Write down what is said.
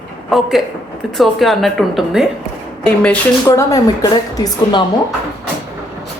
Okay, it's okay అన్నట్టు ఉంటుంది. ఈ మెషిన్ కూడా మేము ఇక్కడే తీసుకున్నాము.